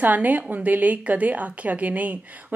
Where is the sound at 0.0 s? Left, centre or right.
Right.